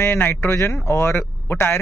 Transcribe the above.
Nitrogen और वो tyre.